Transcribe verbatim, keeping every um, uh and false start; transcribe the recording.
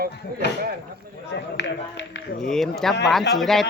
ทีมจับหวานสีได้